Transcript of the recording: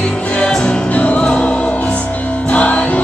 Heaven knows. I